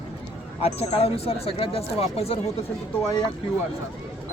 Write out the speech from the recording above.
आजच्या काळानुसार सगळ्यात जास्त वापर जर होत असेल तर तो आहे या QRचा.